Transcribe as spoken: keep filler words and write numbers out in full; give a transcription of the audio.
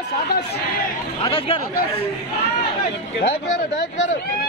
ఆకాష్ గారు, డైరెక్టర్ గారు, డైరెక్టర్ గారు.